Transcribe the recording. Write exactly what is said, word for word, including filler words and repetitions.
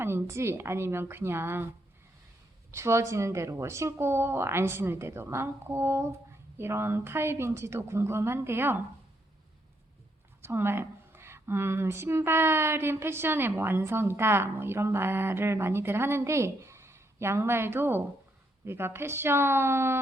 편인지 아니면 그냥 주어지는 대로 신고 안 신을 때도 많고 이런 타입인지도 궁금한데요. 정말 음, 신발은 패션의 뭐 완성이다 뭐 이런 말을 많이들 하는데, 양말도 우리가 패션.